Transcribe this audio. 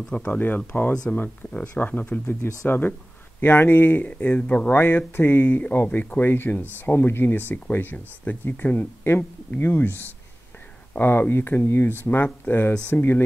نضغط عليها ال power زي ما شرحنا في الفيديو السابق. يعني a variety of equations, homogeneous equations that you can use. You can use math Simulink.